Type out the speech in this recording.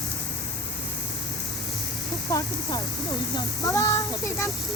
Çok farklı bir tarif bu da o yüzden. Baba, teyzem.